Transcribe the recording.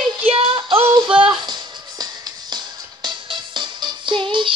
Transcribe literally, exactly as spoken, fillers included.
You're over.